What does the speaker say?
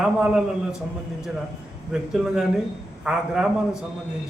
గ్రామాలలో సంబంధించిన వ్యక్తులను కానీ ఆ గ్రామానికి సంబంధించిన.